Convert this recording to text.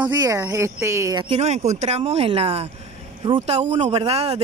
Buenos días, aquí nos encontramos en la Ruta 1, ¿verdad?